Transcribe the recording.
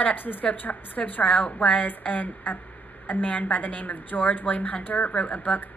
Led up to the Scopes trial was a man by the name of George William Hunter wrote a book.